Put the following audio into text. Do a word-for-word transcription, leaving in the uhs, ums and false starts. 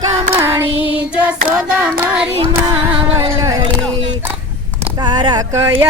કમાણી જશોદા મારી માવલડી. તારા કયા.